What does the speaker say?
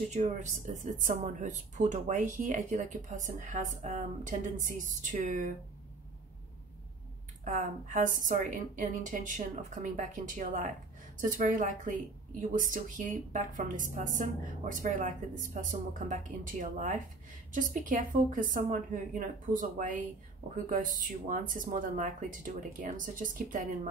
You or if it's someone who's pulled away here, I feel like your person has tendencies to, an intention of coming back into your life. So it's very likely you will still hear back from this person, or it's very likely this person will come back into your life. Just be careful, because someone who pulls away or who ghosts you once is more than likely to do it again. So just keep that in mind.